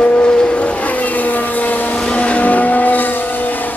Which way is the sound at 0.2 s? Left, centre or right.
Left.